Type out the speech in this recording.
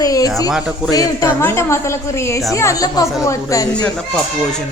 టమాటా కూర. టమాటా మసాలా కూర చేసి అందులో పప్పు పోతుంది. అట్లా పప్పు పోసింది.